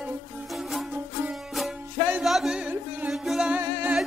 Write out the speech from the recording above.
Şeyda bülbül güle.